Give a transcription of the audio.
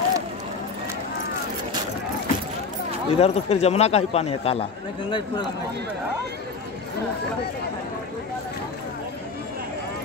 इधर तो फिर जमुना का ही पानी है काला। नहीं, गंगा पूरा।